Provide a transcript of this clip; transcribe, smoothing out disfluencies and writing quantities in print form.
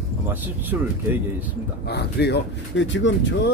아마 시추를 계획에 있습니다. 아, 그래요? 지금 저.